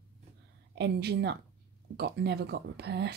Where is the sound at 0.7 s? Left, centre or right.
Right.